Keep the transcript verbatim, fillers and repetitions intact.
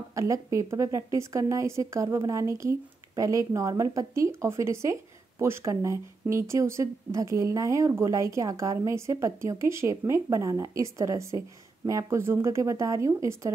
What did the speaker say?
अलग पेपर पे प्रैक्टिस करना है इसे कर्व बनाने की। पहले एक नॉर्मल पत्ती और फिर इसे पुश करना है, नीचे उसे धकेलना है और गोलाई के आकार में इसे पत्तियों के शेप में बनाना है। इस तरह से मैं आपको जूम करके बता रही हूँ। इस तरह।